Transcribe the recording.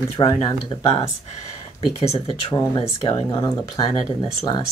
Thrown under the bus because of the traumas going on on the planet in this last